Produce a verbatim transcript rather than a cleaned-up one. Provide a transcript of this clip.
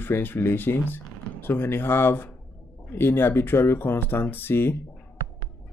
Difference relations. So when you have any arbitrary constant c.